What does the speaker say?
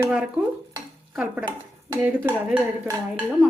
వరకు కలపడం. వేగుతుంది, అదే వేగుతుంది ఆయిల్లో.